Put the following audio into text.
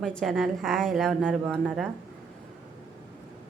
My channel. Hi, ఎలా ఉన్నారు? బాగున్నారా?